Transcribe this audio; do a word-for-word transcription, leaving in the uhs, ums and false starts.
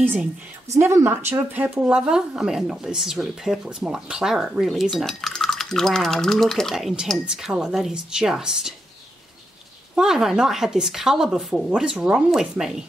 I was never much of a purple lover. I mean, not that this is really purple, it's more like claret really, isn't it? Wow, look at that intense colour. That is just... Why have I not had this colour before? What is wrong with me?